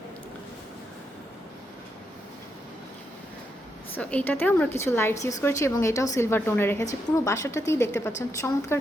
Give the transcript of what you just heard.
So এইটাতেও আমরা কিছু lights use করেছি এবং এটাও সিলভার টোনে রেখেছি। পুরো বাসাটাতেই দেখতে পাচ্ছেন চমৎকার।